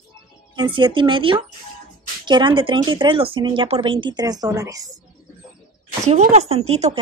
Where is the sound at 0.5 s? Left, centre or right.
Centre.